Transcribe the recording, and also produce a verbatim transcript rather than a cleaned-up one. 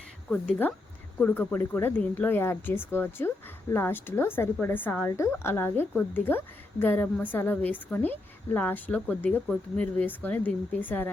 కొద్దిగా కుడుక పొడి కూడా దీంట్లో యాడ్ చేసుకోవచ్చు. లాస్ట్లో సరిపడా సాల్ట్, అలాగే కొద్దిగా గరం మసాలా వేసుకొని లాస్ట్లో కొద్దిగా కొత్తిమీర వేసుకొని దింపేశారు.